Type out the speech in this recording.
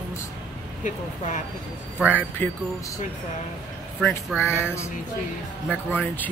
Pickles, fried pickles. Fried pickles. French fries. French fries. Macaroni and cheese. Macaroni and cheese.